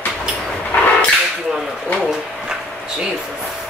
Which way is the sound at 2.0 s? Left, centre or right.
Centre.